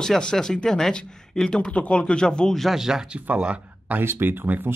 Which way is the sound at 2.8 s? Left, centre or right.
Centre.